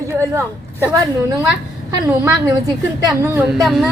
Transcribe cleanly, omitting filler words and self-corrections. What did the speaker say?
อยู่ไอ้หลวง แต่ว่าหนูนึกว่าถ้าหนูมากเนี่ยมันสิขึ้นแต้มนึงลงแต้มนึง